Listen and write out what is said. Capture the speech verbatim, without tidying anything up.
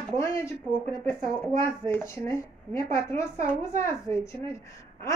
Banha de porco, né, pessoal? O azeite, né? Minha patroa só usa azeite, né?